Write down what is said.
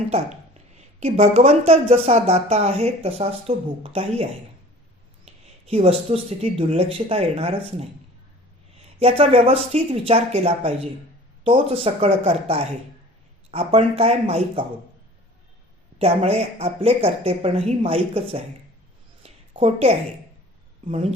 म्हणतात की भगवंत जसा दाता आहे तसाच तो भोगताही आहे. ही वस्तुस्थिती दुर्लक्षिता येणारच नाही. याचा व्यवस्थित विचार केला पाहिजे. तोच सकळ करता आहे. आपण काय माईक आहोत, त्यामुळे आपले कर्तेपणही माईकच आहे, खोटे आहे. म्हणून.